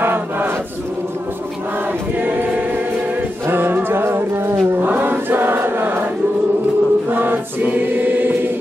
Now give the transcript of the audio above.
Anjara.